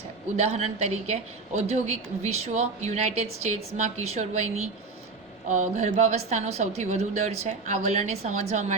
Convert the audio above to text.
ઉદાહરણ તરીકે, ઔદ્યોગિક વિશ્વ યુનાઇટેડ સ્ટેટ્સમાં કિશોરવયની ગર્ભાવસ્થાનો સૌથી વધુ દર છે. આ વલણને સમજવા માટે.